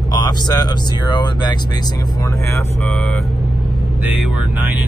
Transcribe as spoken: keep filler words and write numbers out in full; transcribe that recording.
Offset of zero and back spacing of four and a half. Uh, they were nine.